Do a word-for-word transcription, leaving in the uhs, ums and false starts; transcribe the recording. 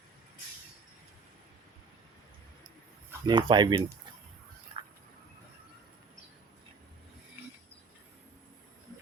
นี่ไฟวิน